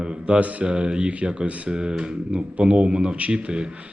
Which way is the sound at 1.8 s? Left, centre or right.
Right.